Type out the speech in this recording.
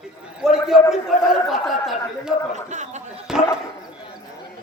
உனக்கு எப்படி போட்டாலும் பார்த்தா என்ன பண்றது?